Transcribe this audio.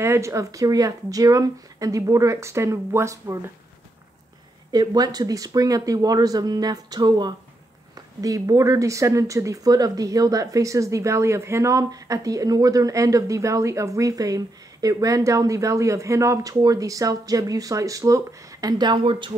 Edge of Kiriath Jearim, and the border extended westward. It went to the spring at the waters of Nephtoah. The border descended to the foot of the hill that faces the valley of Hinnom at the northern end of the valley of Rephaim. It ran down the valley of Hinnom toward the south Jebusite slope and downward